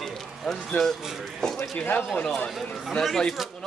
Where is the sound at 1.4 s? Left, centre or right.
Centre.